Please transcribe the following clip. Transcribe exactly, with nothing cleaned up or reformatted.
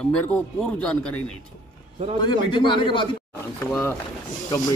मेरे को पूर्व जानकारी नहीं थी। सर, तो ये मीटिंग में आने के बाद ही विधानसभा।